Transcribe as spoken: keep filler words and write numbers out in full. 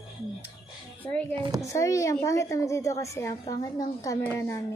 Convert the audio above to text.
Sorry guys. Sorry, ang pangit naman dito kasi ang pangit ng camera namin.